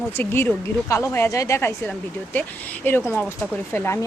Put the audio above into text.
হচ্ছে গিরো গিরো কালো হয়ে যায়, দেখাইছিলাম ভিডিওতে, এরকম অবস্থা করে ফেলে। আমি।